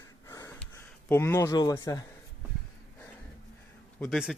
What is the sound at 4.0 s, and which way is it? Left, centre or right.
Speech, centre.